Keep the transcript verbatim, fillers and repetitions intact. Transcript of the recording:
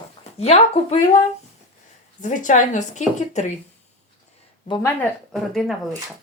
Я купила, звичайно, скільки? Три. Бо в мене родина велика.